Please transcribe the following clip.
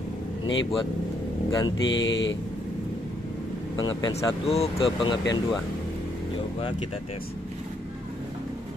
Ini buat ganti pengapian 1 ke pengapian 2. Coba kita tes.